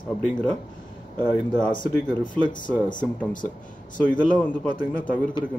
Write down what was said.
அப்படிங்கிற இந்த acidic reflex symptoms. So இதெல்லாம் வந்து பார்த்தீங்கன்னா தவிர்க்கிறதுக்கு.